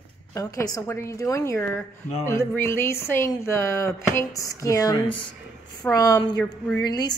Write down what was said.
Okay, so what are you doing? You're releasing the paint skins from, you're releasing.